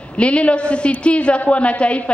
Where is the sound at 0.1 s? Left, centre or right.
Left.